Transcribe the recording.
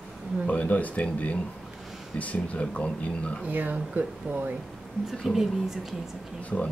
But when dog is standing, it seems to have gone in. Yeah, good boy. It's okay, baby. It's okay. It's okay. So.